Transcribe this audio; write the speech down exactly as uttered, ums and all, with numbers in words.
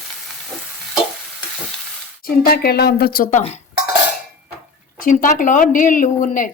చింతాకు ఎలా ఉందో చూద్దాం. చింతాకులో నీళ్ళు ఉన్నాయి.